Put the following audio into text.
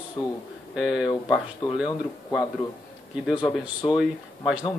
O pastor Leandro Quadro. Que Deus o abençoe, mas não